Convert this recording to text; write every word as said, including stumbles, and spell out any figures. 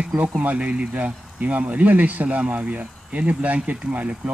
ક્લોકમાં લઈ લીધા. ઇમામ અલી અલૈહિસ્સલામ આવ્યા, એને બ્લેન્કેટમાં, એટલે.